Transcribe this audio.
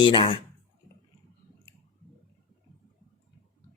นา